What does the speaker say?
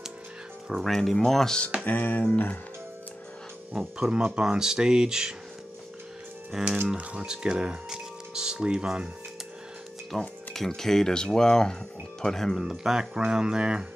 For Randy Moss, and we'll put him up on stage. And let's get a sleeve on Dalton Kincaid as well. We'll put him in the background there.